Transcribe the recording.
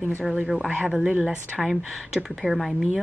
Things earlier, I have a little less time to prepare my meal.